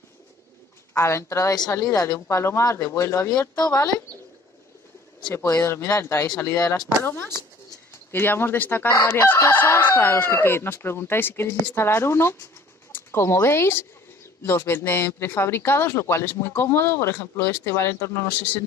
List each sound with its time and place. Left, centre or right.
0.9 s speech: left
3.3 s speech: left
5.3 s speech: left
8.1 s chicken: left
12.9 s speech: left
14.4 s chicken: left
17.7 s speech: left